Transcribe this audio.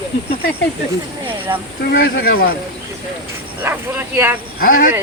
তুমি এসো কেমন? লাগবো নাকি আর? হ্যাঁ।